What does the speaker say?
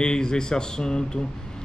Esse assunto.